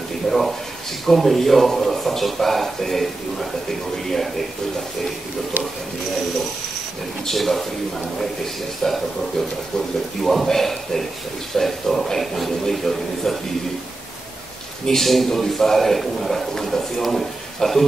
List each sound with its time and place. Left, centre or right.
0.3 s a man's voice: centre
7.2 s a man's voice: centre
8.8 s a man's voice: centre
10.2 s a man's voice: centre
14.9 s a man's voice: centre